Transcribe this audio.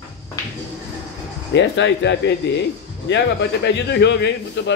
Essa aí você vai perder, hein? E agora pode ter perdido o jogo, hein?